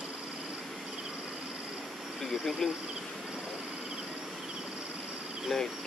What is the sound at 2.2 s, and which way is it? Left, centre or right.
Speech, centre.